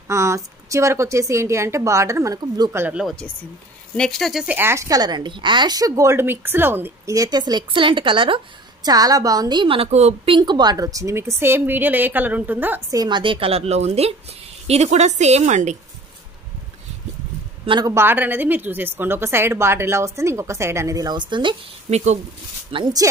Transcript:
చివరికి వచ్చేసి ఏంటి అంటే బార్డర్ మనకు బ్లూ కలర్లో వచ్చేసింది. నెక్స్ట్ వచ్చేసి యాష్ కలర్ అండి. యాష్ గోల్డ్ మిక్స్లో ఉంది. ఇదైతే అసలు ఎక్సలెంట్ కలర్, చాలా బాగుంది. మనకు పింక్ బార్డర్ వచ్చింది. మీకు సేమ్ వీడియోలో ఏ కలర్ ఉంటుందో సేమ్ అదే కలర్లో ఉంది. ఇది కూడా సేమ్ అండి. మనకు బార్డర్ అనేది మీరు చూసేసుకోండి. ఒక సైడ్ బార్డర్ ఇలా వస్తుంది, ఇంకొక సైడ్ అనేది ఇలా వస్తుంది. మీకు మంచి.